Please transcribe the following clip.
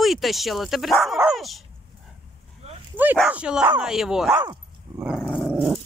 Вытащила, ты представляешь? Вытащила она его.